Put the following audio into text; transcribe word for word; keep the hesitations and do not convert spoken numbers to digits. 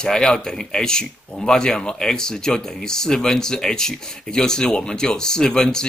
起来要等于 h，我们发现什么？x 就等于四分之 h，也就是我们就有四分之。